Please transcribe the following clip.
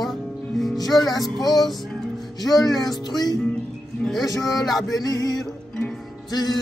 Je l'expose, je l'instruis et je la bénis. Tu